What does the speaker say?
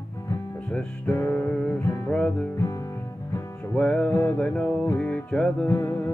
The sisters and brothers, so well they know each other.